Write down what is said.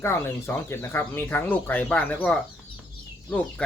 9127 นะครับ มีทั้งลูกไก่บ้านแล้วก็ ลูกไก่